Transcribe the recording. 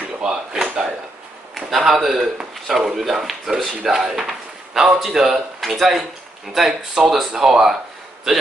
的话可以带啦。那它的效果就这样折起来，然后记得你在收的时候啊，折起来。